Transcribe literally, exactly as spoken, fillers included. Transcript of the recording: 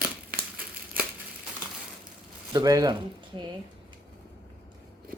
ഇത് ബാഗാണ്. ഓക്കെ.